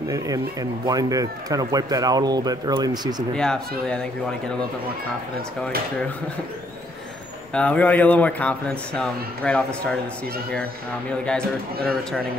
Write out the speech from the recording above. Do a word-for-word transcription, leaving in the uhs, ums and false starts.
And, and, and wanting to kind of wipe that out a little bit early in the season here. Yeah, absolutely. I think we want to get a little bit more confidence going through. uh, we want to get a little more confidence um, right off the start of the season here. Um, you know, the guys that are, that are returning.